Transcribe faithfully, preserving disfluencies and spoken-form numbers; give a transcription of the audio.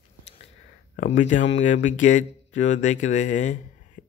अभी जो हम अभी गेट जो देख रहे हैं।